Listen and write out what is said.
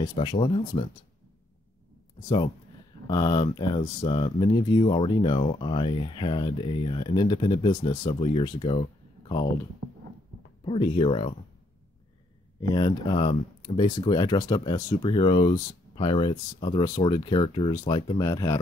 A special announcement. So, as many of you already know, I had an independent business several years ago called Party Hero. And basically, I dressed up as superheroes, pirates, other assorted characters like the Mad Hatter.